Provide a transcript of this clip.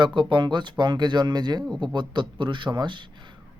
বাক্য পঙ্কজ, পঙ্কে জন্মে যে, উপপদ তৎপুরুষ সমাস।